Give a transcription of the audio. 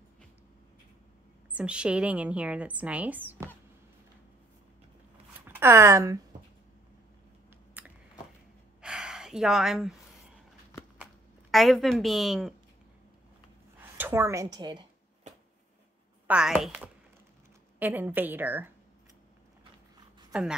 Some shading in here that's nice. Y'all, I have been being tormented by an invader, a